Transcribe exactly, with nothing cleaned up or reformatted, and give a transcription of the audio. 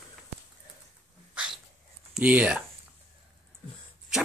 Yeah.